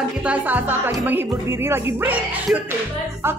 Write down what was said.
Kita saat-saat lagi menghibur diri, lagi break syuting.